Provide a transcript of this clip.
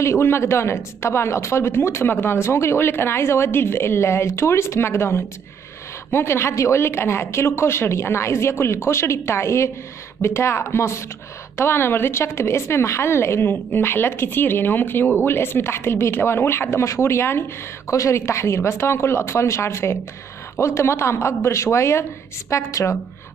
يقول ماكدونالدز، طبعا الأطفال بتموت في ماكدونالدز، ممكن يقول لك أنا عايزه اودي ال tourist ماكدونالدز. ممكن حد يقول لك أنا هاكله كشري، أنا عايز ياكل الكشري بتاع إيه؟ بتاع مصر. طبعا أنا ما رضيتش اكتب اسم محل لأنه المحلات كتير، يعني هو ممكن يقول اسم تحت البيت، لو هنقول حد مشهور يعني كشري التحرير، بس طبعا كل الأطفال مش عارفاه. قلت مطعم أكبر شوية سبكترا.